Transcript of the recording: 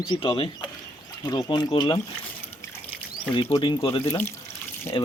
ইঞ্চি টবে রোপণ করলাম, রিপোর্টিং করে দিলাম। এবার।